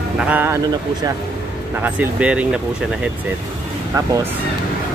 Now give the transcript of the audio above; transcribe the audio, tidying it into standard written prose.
Naka ano na po siya, naka seal bearing na po siya na headset. Tapos,